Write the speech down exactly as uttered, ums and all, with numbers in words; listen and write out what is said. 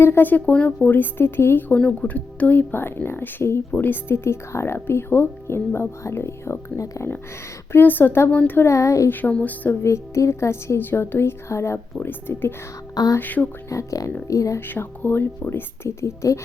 এদের কাছে কোনো পরিস্থিতি কোনো গুরুত্বই পায় না, সেই পরিস্থিতি খারাপই হোক কিংবা ভালোই হোক না কেন। প্রিয় শ্রোতা বন্ধুরা, এই সমস্ত ব্যক্তির কাছে যতই খারাপ পরিস্থিতি আসুক না কেন, এরা সকল পরিস্থিতিতে।